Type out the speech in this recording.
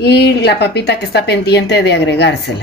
Y la papita que está pendiente de agregársela.